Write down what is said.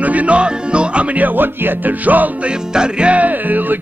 Вино, ну а мне вот это желтое в тарелке.